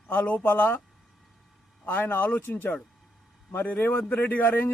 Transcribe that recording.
ఆ లోపల ఆయన ఆలోచించాడు. మరి రేవంత్ రెడ్డి గారు ఏం